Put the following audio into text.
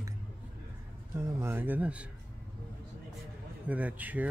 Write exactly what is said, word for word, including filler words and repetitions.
Oh my goodness. Look at that chair.